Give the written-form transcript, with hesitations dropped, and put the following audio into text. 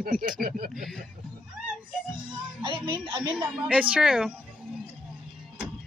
I didn't mean, I mean that. It's true.